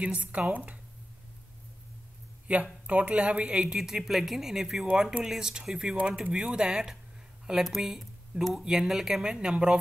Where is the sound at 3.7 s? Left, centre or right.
Centre.